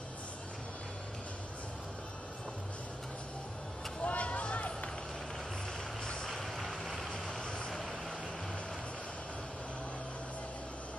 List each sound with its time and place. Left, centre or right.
4.0 s a sound: left
6.3 s vehicle: centre
7.3 s vehicle: centre